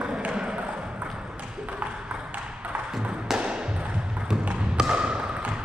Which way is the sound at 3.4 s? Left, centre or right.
Right.